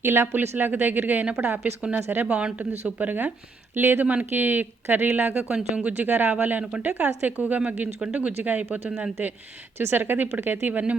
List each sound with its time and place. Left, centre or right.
0.0 s speech: right
2.2 s speech: centre; by 4.0 s right
4.0 s speech: right
5.5 s speech: centre
9.7 s speech: right